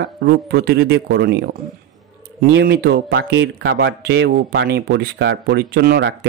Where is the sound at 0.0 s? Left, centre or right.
Right.